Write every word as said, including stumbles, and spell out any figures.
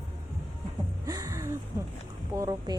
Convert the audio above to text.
Puro pera.